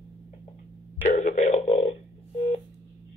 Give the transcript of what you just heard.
Chairs available.